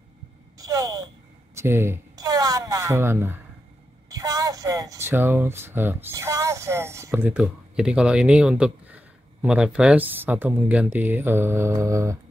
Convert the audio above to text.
C. C. Celana. Celana. Trousers. Trousers. Trousers. Seperti itu. Jadi kalau ini untuk merefresh atau mengganti.